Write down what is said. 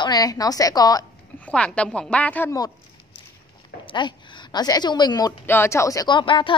Này nó sẽ có khoảng tầm khoảng 3 thân một. Đây, nó sẽ trung bình một chậu sẽ có 3 thân.